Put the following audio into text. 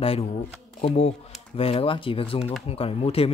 Đầy đủ combo về là các bác chỉ việc dùng thôi, không cần phải mua thêm.